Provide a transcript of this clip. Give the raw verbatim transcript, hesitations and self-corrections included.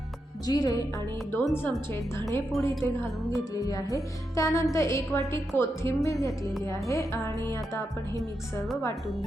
जिरे आणि दोन चमचे धणेपूड इथे घालून घेतलेली आहे. त्यानंतर एक वाटी कोथिंबीर घेतलेली आहे आणि आता आपण हे मिक्सरवर वाटून.